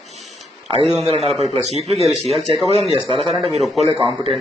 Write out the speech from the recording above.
540 plus సీట్లు గెలిచి వాళ్ళు చెక్కభజన చేస్తారా సార్? అంటే మీరు ఒక్కళ్ళే కాంపిటెంట్.